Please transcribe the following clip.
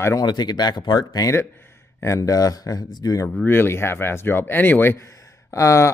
I don't want to take it back apart, paint it, and it's doing a really half-assed job. Anyway,